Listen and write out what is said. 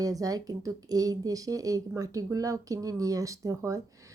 যায়, কিন্তু এই দেশে এই মাটিগুলাও কিনে নিয়ে আসতে হয়।